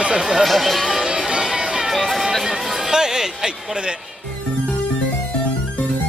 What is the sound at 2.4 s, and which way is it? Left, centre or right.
Chatter, centre.